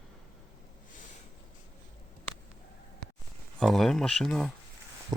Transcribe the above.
Але машина.